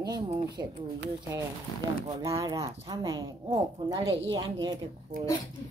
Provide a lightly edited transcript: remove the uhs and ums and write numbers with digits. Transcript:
Nye mung she lu yu sai, yang gaw la ra sa mai, ngu hku na le i anhte dai hku rai.